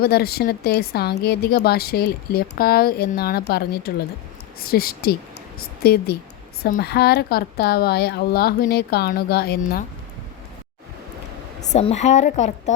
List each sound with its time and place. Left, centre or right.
0.0 s a woman's voice: left
11.7 s a woman's voice: left